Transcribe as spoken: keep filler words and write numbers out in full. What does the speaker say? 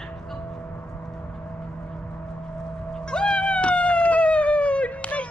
Go. Woo!